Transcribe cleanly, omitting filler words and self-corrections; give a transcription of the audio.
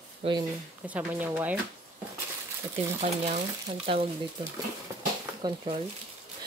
Ayun, kasama niya wire. Ito yung kanyang, ang tawag dito, control.